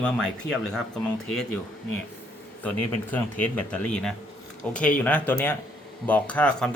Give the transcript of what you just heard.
มาใหม่เพียบเลยครับกำลัง test อยู่นี่ ตัวนี้เป็นเครื่อง test แบตเตอรี่นะ โอเคอยู่นะ ตัวเนี้ยบอกค่าความ